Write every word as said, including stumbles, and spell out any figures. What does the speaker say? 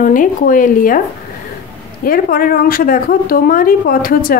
কোয়েলিয়া। এর পরের অংশ দেখো, তোমারই পথ।